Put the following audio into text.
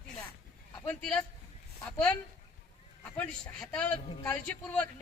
तिला आपण हाताळ काळजीपूर्वक.